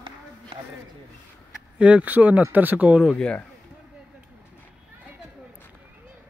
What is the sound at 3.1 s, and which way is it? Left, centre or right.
Speech, centre.